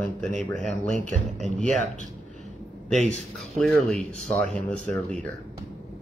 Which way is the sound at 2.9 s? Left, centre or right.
Centre.